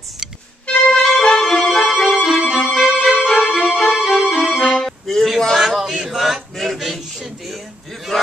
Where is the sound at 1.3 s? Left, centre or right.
Centre.